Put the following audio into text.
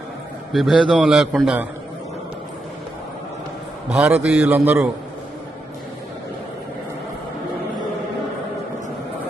విభేదం లేకుండా భారతీయులందరూ.